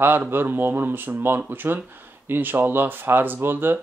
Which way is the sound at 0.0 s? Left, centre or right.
Right.